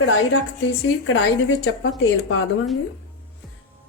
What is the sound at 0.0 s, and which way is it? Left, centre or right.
A woman's voice, left.